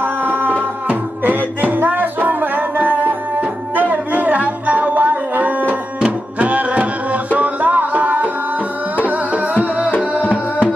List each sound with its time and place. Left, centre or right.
0.0 s music: right
5.9 s music: right